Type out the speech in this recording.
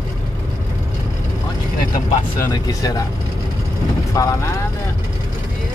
Onde que nós estamos passando aqui, será? Não fala nada.